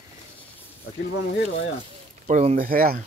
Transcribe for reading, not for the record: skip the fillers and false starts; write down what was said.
Aquí nos vamos a ir o allá. Por donde sea.